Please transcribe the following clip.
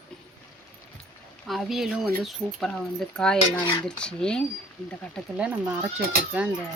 அவியலும் வந்து சூப்பராக வந்து காயெல்லாம் வந்துருச்சு. இந்த கட்டத்தில் நம்ம அரைச்சி வச்சுருக்க அந்த